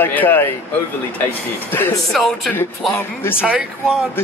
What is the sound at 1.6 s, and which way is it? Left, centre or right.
Speech, left.